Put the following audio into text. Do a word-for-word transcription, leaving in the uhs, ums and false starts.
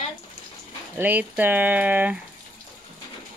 Later.